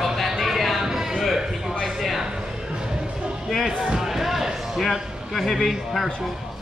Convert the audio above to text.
Drop that knee down. Good. Keep your weight down. Yes. Yep. Go heavy. Parachute.